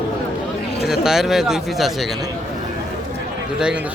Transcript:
আচ্ছা, তাহের ভাই দুই পিস আছে এখানে, দুটাই কিন্তু।